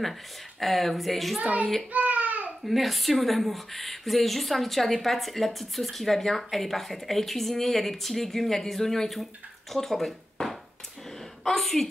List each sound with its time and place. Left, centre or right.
0.6 s speech: centre
1.4 s a child's voice: right
1.9 s baby cry: right
2.6 s speech: centre